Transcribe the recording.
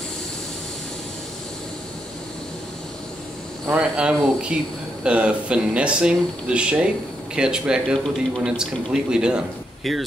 Alright, I will keep finessing the shape. Catch back up with you when it's completely done. Here's